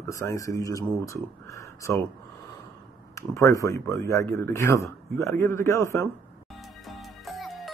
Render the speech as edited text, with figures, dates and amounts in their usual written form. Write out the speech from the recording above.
The same city you just moved to. So, I pray for you, brother. You got to get it together. You got to get it together, fam.